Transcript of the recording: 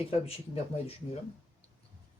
Tekrar bir çekim yapmayı düşünüyorum.